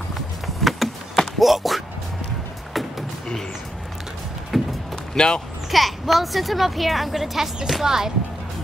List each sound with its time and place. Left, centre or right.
0.6 s a sound: centre
1.4 s a woman's voice: centre
2.7 s vehicle: centre
4.5 s a sound: centre
5.1 s speech: left
5.7 s a woman's voice: centre